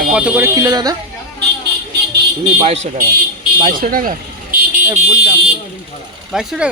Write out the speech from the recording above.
কত করে কিলো দাদা? তুমি 2200 টাকা। 2200 টাকা? ভুল দাম, 2200 টাকা।